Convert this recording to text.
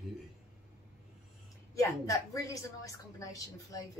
Beauty. Yeah, that really is a nice combination of flavours.